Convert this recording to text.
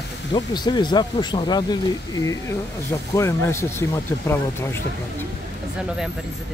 Dokle ste vi zaključno radili i za koje mesec imate pravo da tražite platu? Za novembar i za